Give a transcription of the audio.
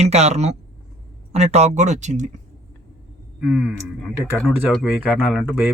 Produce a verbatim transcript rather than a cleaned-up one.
కారణం అనే టాక్ కూడా వచ్చింది. ఉమ్, అంటే కర్ణుడి చావుకి వెయ్యి కారణాలు అంటూ.